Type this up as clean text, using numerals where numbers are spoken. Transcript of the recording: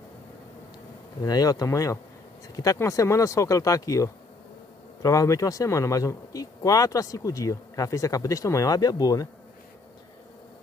Tá vendo aí, ó, o tamanho, ó. Isso aqui tá com uma semana só que ela tá aqui, ó. Provavelmente uma semana, mas de 4 a 5 dias. Já fez essa capa desse tamanho, é uma abelha boa, né?